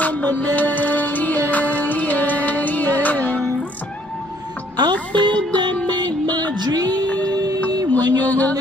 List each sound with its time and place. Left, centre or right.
0.0 s music: left
4.9 s music: left